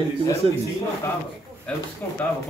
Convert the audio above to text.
Que você disse. Era o que se contava.